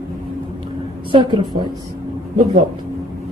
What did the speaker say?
Sacrifice بالضبط.